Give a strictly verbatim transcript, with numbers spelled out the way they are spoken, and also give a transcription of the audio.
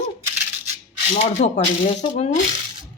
અડધો કરી લેશું ગુંદને.